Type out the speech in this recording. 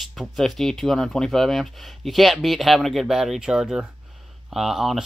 250, 225 amps. You can't beat having a good battery charger.